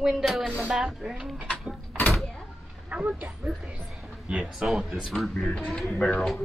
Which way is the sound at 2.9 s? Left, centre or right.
Right.